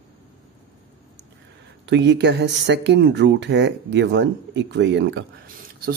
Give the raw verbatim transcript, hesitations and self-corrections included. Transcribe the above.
तो ये क्या है, सेकंड रूट है गिवन इक्वेशन का। सो।